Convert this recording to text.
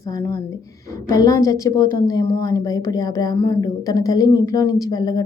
అంది. పెళ్ళాం చచ్చిపోతుందేమో అని భయపడి ఆ బ్రాహ్మణుడు తన తల్లిని ఇంట్లో నుంచి.